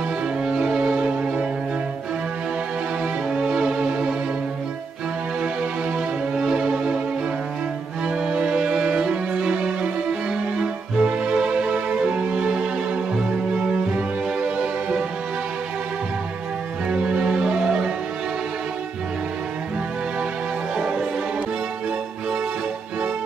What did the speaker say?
(no speech)